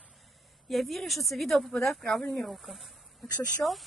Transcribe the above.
Я вірю, що це відео попаде в правильні руки. Якщо що,